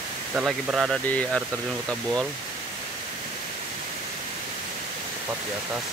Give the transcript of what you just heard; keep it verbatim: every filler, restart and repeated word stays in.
Kita lagi berada di air terjun Kota Buol, tepat di atas.